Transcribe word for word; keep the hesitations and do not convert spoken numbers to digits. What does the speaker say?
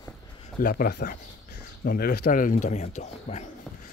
La plaza, donde debe estar el ayuntamiento. Bueno.